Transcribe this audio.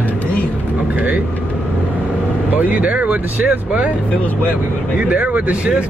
Damn. Okay. Oh, you there with the shifts, boy. If it was wet, we would have made You there with the shifts,